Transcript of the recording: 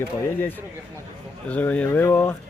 Powiedzieć, żeby nie było.